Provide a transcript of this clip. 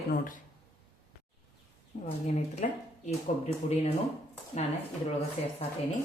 ನೋಡ್ರಿ. ಇವಾಗ ಏನೈತ್ರಲ್ಲ, ಈ ಕೊಬ್ಬರಿ ಪುಡಿನೂ ನಾನು ಇದ್ರೊಳಗೆ ಸೇರ್ಸಾತೇನಿ.